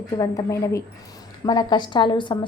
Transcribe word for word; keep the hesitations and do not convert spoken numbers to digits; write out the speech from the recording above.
శక్తివంతమైనవి. మన కష్టాలు, సమస్యలు.